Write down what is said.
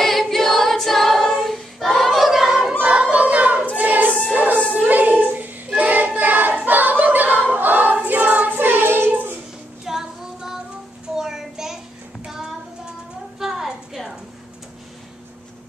Your tongue. Bubblegum, bubblegum, tastes so sweet. Get that bubblegum off your teeth. Double bubble, orbit, bubble, bubble, Five gum.